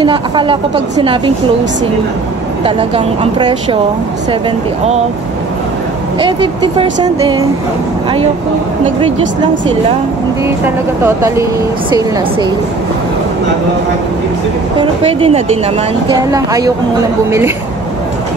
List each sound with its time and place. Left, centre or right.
0.0 s speech: centre
6.1 s speech: centre
11.1 s speech: centre
14.8 s speech: centre